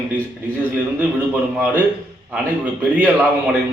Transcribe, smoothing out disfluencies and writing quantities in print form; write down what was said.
டிசீஸ்லேருந்து விடுபடுமாறு பெரிய லாபம் அடையும்.